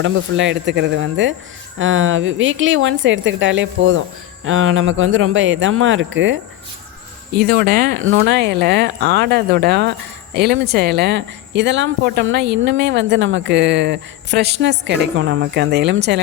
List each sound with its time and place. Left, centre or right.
0.0 s speech: right